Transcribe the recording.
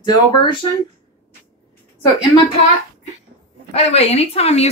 Dill version. So in my pot, by the way, anytime I'm using